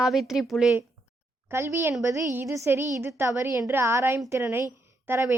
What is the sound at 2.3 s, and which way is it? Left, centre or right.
A woman's voice, right.